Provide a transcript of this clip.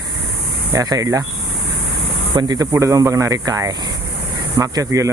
या साईडला, पण तिथं पुढे जाऊन बघणार आहे काय. मागच्याच गेलो.